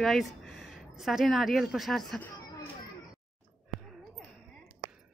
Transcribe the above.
Guys, सारे नारियल प्रसाद सब।